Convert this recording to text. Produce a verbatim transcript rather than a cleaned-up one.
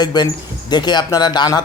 দেখবেন, দেখে আপনারা ডান হাত।